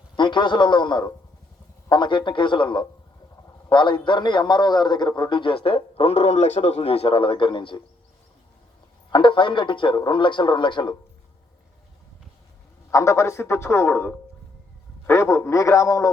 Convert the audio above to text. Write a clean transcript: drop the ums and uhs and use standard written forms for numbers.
ఈ కేసులలో ఉన్నారు. మొన్న కట్టిన కేసులలో వాళ్ళ ఇద్దరిని ఎంఆర్ఓ గారి దగ్గర ప్రొడ్యూస్ చేస్తే 2-2 లక్షలు వసూలు చేశారు వాళ్ళ దగ్గర నుంచి. అంటే ఫైన్ కట్టించారు 2 లక్షలు 2 లక్షలు. అంత పరిస్థితి తెచ్చుకోకూడదు. రేపు మీ గ్రామంలో.